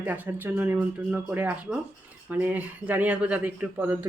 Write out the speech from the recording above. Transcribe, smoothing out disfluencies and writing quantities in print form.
আসার জন্য নেমন্তন্ন করে আসবো, মানে জানিয়ে আসবো যাতে একটু প্রদত্ত।